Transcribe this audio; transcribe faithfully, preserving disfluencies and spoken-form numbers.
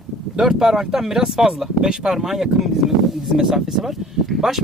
Dört parmaktan biraz fazla. Beş parmağa yakın bir diz, diz mesafesi var. Baş